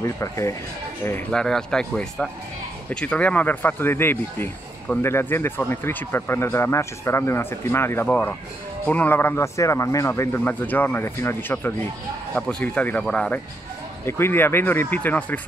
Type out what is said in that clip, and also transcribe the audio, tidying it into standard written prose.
Perché la realtà è questa, e ci troviamo a aver fatto dei debiti con delle aziende fornitrici per prendere della merce sperando in una settimana di lavoro, pur non lavorando la sera, ma almeno avendo il mezzogiorno e fino alle 18 la possibilità di lavorare, e quindi avendo riempito i nostri